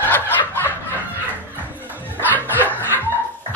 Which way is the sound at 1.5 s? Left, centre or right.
Right.